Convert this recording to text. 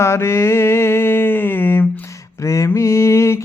রে। প্রেমিক।